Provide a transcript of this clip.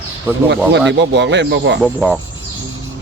เพิ่นบ่บอก งวดนี้บ่บอกเลยบ่พ่อ บ่บอก